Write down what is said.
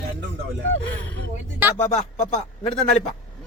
രണ്ടും ഉണ്ടാവില്ല. പപ്പ ഇങ്ങോട്ട് തന്നാലിപ്പാ.